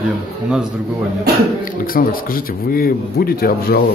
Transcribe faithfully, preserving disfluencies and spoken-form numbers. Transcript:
У нас другого нет. Александр, скажите, вы будете обжаловать?